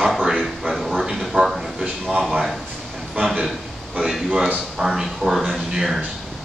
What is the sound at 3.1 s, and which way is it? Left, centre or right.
Speech, right.